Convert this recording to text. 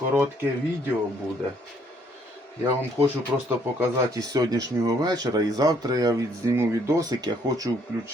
Коротке відео буде. Я вам хочу просто показати із сьогоднішнього вечора. І завтра я відзніму відосик. Я хочу включити.